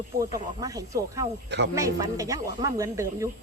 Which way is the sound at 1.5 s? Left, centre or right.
Right.